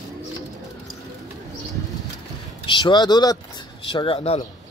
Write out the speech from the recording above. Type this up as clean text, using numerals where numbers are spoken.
الشويه دولت شرقنا لهم.